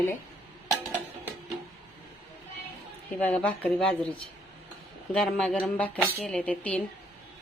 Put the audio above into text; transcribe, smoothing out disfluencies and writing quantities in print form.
ही बघा भाकरी बाजरीची, गरमागरम भाकरी केले ते तीन.